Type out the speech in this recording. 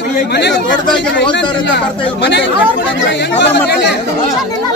ದೊಡ್ಡದಾಗಿ ಹೋಗ್ತಾರೆ ಅಂತ ಬರ್ತಾ ಇಲ್ಲ.